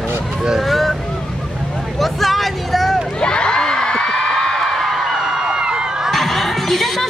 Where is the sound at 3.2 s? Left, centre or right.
Left; by 5.2 s centre.